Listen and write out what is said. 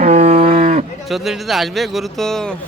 14 litre আসবে গরু তো।